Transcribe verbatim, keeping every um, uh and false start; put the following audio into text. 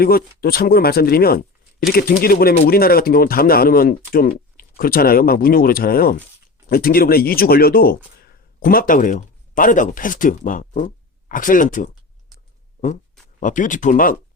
그리고 또 참고로 말씀드리면 이렇게 등기를 보내면 우리나라 같은 경우는 다음날 안 오면 좀 그렇잖아요. 막 문용 그렇잖아요. 등기를 보내 이 주 걸려도 고맙다 그래요. 빠르다고, fast, 막 어? Excellent, 어? 막 뷰티풀 막.